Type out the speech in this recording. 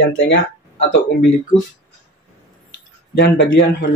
Tengah atau umbilikus dan bagian